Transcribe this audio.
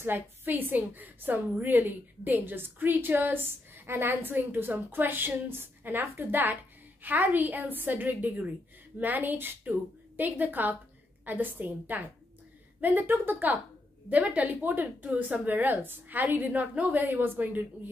Like facing some really dangerous creatures and answering to some questions. And after that, Harry and Cedric Diggory managed to take the cup at the same time. When they took the cup, they were teleported to somewhere else. Harry did not know where he was going to.